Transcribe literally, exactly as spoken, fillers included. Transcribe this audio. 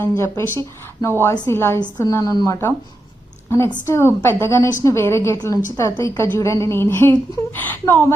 అని చెప్పేసి నా వాయిస్ ఇలా ఇస్తున్నాను అనమాట. నెక్స్ట్ పెద్ద గణేష్ని వేరే గేట్ల నుంచి, తర్వాత ఇక్కడ చూడండి, నేనే నార్మల్.